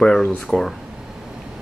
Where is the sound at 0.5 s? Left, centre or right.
Left.